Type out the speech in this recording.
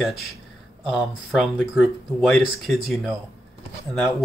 Sketch from the group The Whitest Kids U Know, and that